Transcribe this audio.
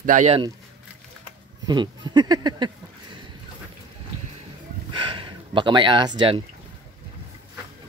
Dayan. Baka may ahas dyan.